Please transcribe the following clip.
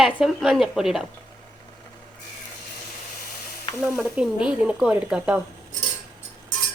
ലേശം മഞ്ഞപ്പൊടി ഇടാം. നമ്മുടെ പിണ്ടി ഇതിന് കോരെടുക്കാം കേട്ടോ.